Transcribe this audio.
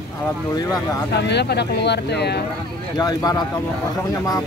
Alhamdulillah nggak ada. Alhamdulillah pada keluar tuh ya. Ya ibarat omong kosongnya maaf.